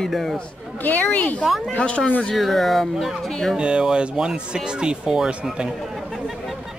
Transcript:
Dose. Gary. How strong was your It was 164 or something.